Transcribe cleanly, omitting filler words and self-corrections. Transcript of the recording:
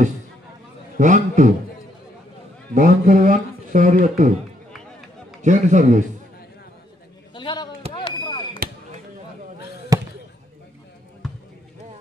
1-2. Mohanpur 1, Saharia 2. Change service.